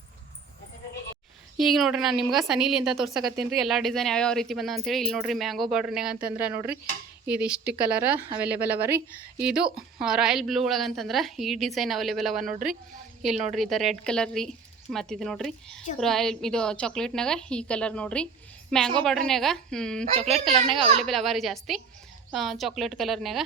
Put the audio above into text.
ಈಗ ನೋಡ್ರಿ, ನಾನು ನಿಮ್ಗೆ ಸನೀಲಿ ಅಂತ ತೋರ್ಸಕತ್ತೀನಿ ರೀ. ಎಲ್ಲ ಡಿಸೈನ್ ಯಾವ್ಯಾವ ರೀತಿ ಬಂದ ಅಂತೇಳಿ. ಇಲ್ಲಿ ನೋಡ್ರಿ, ಮ್ಯಾಂಗೋ ಬಾರ್ಡ್ರ್ನ್ಯಾಗ ಅಂತಂದ್ರೆ ನೋಡ್ರಿ, ಇದಿಷ್ಟು ಕಲರ ಅವೈಲೇಬಲ್ ಅವ ರೀ. ಇದು ರಾಯಲ್ ಬ್ಲೂ ಒಳಗೆ ಅಂತಂದ್ರೆ ಈ ಡಿಸೈನ್ ಅವೈಲೇಬಲ್ ಅವ ನೋಡ್ರಿ. ಇಲ್ಲಿ ನೋಡ್ರಿ, ಇದು ರೆಡ್ ಕಲರ್ ರೀ. ಮತ್ತು ಇದು ನೋಡ್ರಿ, ರಾಯಲ್ ಇದು ಚಾಕ್ಲೇಟ್ನಾಗ ಈ ಕಲರ್ ನೋಡ್ರಿ. ಮ್ಯಾಂಗೋ ಬಾರ್ಡ್ರ್ನ್ಯಾಗ ಚಾಕ್ಲೇಟ್ ಕಲರ್ನಾಗ ಅವೈಲೇಬಲ್ ಅವ ರೀ ಜಾಸ್ತಿ ಚಾಕ್ಲೇಟ್ ಕಲರ್ನ್ಯಾಗ.